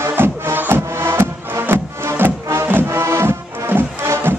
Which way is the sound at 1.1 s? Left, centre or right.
Right.